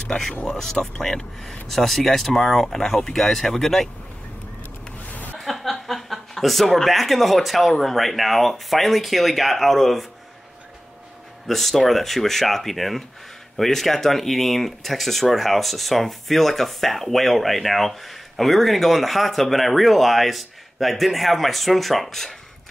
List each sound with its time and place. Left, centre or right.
0.5 s speech: centre
5.0 s a sound: left
5.4 s speech: centre
11.4 s speech: centre